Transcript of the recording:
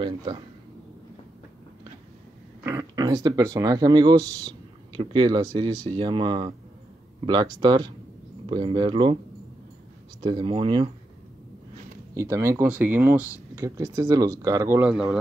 Venta. Este personaje, amigos, creo que la serie se llama Blackstar. Pueden verlo. Este demonio. Y también conseguimos, creo que este es de los gárgolas, la verdad.